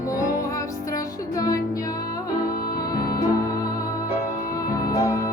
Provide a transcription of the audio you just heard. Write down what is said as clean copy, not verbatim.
Перемога в стражданнях.